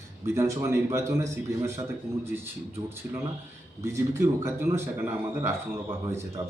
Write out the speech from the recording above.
বিধানসভা নির্বাচনে সিপিএমের সাথে কোনো জোট ছিল না, বিজেপিকে রোখার জন্য সেখানে আমাদের আসন রফা হয়েছে। তাদের।